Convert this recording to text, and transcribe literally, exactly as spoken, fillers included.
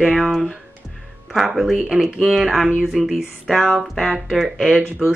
Down properly. And again, I'm using the Style Factor Edge Boost.